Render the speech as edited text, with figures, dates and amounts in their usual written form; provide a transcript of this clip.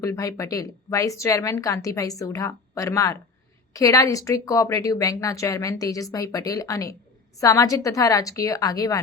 Vipulbhai Patel, vice chairman Kantibhai Sodha Parmar, Kheda district cooperative બેંકના chairman તેજસભાઈ Patel અને સામાજિક તથા રાજકીય આગેવાનો.